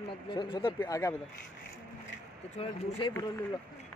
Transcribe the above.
सो तो आगे बता। तो थोड़ा दूर से ही फोटो ले लो।